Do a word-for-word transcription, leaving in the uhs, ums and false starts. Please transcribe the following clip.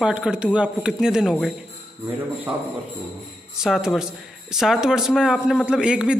पाठ करते हुए आपको कितने दिन हो गए? मेरे को सात वर्ष हो गए। सात वर्ष। सात वर्ष में आपने मतलब एक भी।